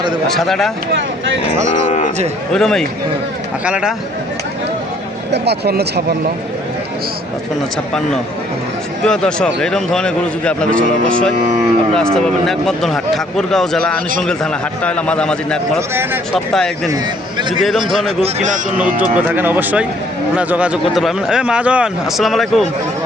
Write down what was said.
আর সাদাটা? সাদাটা বলছে। ওইরকমই। আর কালাটা? 55 56। 55 56। প্রিয় দর্শক, এইরকম ধরনের গরু যদি আপনাদের চলে অবশ্যই আপনারা আসতে পারবেন নেকমরদ হাট, ঠাকুরগাঁও জেলা, আনিসঙ্গেল থানা। হাটটা হলো মাঝামাঝি নেকমরদ, সপ্তাহে একদিন। যদি এরকম ধরনের গরু কেনার জন্য উদ্যোগ থাকেন অবশ্যই আপনারা যোগাযোগ করতে পারবেন। এ মহাজন, আসসালামু আলাইকুম।